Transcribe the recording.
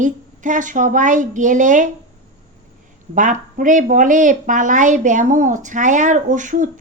মিথ্যা সবাই গেলে বাপরে বলে পালায় ব্যামো, ছায়ার ওষুধ।